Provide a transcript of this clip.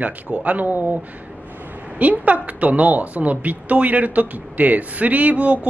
な機構。インパクトのそのビットを入れるときって、スリーブをこ